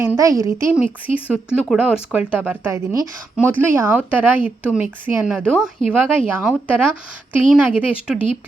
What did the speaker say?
ಈ ರೀತಿ ಮಿಕ್ಸಿ ಸುತ್ತಲೂ ಕೂಡ ಒರೆಸ್ಕೊಳ್ತಾ ಬರ್ತಾ ಇದ್ದೀನಿ. ಮೊದಲು ಯಾವ ಥರ ಇತ್ತು ಮಿಕ್ಸಿ ಅನ್ನೋದು, ಇವಾಗ ಯಾವ ಥರ ಕ್ಲೀನಾಗಿದೆ, ಎಷ್ಟು ಡೀಪ್.